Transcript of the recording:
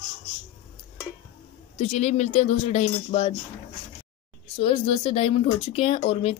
तो चलिए मिलते हैं 2 से 2.5 मिनट बाद। सो इस 2 से 2.5 मिनट हो चुके हैं और उम्मीद।